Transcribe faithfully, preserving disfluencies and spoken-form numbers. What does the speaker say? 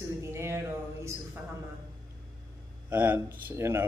Su dinero y su fama. And, you know,